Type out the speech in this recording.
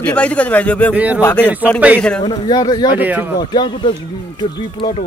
यहाँ त ठिक भयो, त्यहाँको त त्यो दुई प्लट।